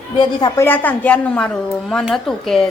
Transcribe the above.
બે દીથા પડ્યા હતા ને ત્યારનું મારું મન હતું કે.